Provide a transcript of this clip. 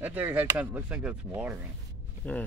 That there head kind of looks like got some water in it. Yeah.